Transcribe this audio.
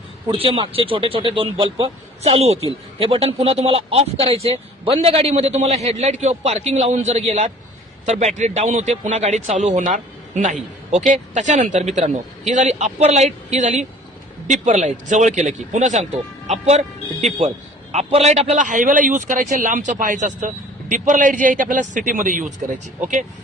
पुढचे मागचे छोटे छोटे दोन बल्ब चालू होतील. हे बटन पुन्हा तुम्हाला ऑफ करायचे. बंद गाडीमध्ये तुम्हाला हेडलाईट किंवा पार्किंग लावून जर गेलात तर बॅटरी डाऊन होते, पुन्हा गाडी चालू होणार नाही. ओके. त्याच्यानंतर मित्रांनो, ही झाली अप्पर लाईट, ही झाली डिप्पर लाईट. जवळ केलं की पुन्हा सांगतो, अप्पर, dipper. Upper light आपल्याला हायवेला यूज करायचे, लांबचं पाहायचं असतं. डिप्पर लाईट जी आहे ती आपल्याला सिटीमध्ये यूज करायची. ओके.